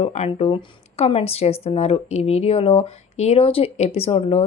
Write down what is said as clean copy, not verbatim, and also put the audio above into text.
అంటూ కామెంట్స్ చేస్తున్నారు. ఈ వీడియోలో ఈరోజు ఎపిసోడ్లో.